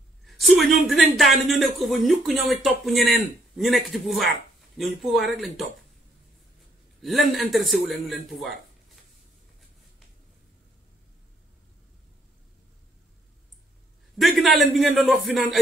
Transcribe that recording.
Suba ñoom dinañ daanu, ñu nekk ko fa ñukk, ñoom topp ñeneen ñu nekk ci pouvoir. Ñooñu pouvoir rek lañ topp, lenn intéressé wu leen lu leen pouvoir. Dégg naa leen bi ngeen doon wax fi naan.